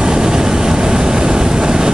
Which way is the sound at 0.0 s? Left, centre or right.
Centre.